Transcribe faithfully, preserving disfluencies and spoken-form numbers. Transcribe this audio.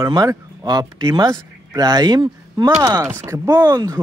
Optimus prime mask. বন্ধু।